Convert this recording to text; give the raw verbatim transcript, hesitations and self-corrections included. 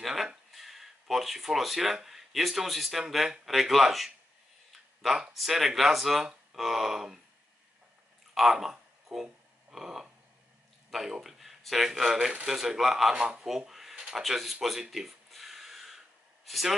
Port și folosire este un sistem de reglaj. Da? Se reglează uh, arma cu... Uh, da, e oprit. Se uh, puteți regla arma cu acest dispozitiv. Sistemele